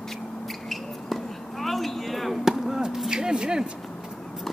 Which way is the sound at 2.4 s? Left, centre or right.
Centre.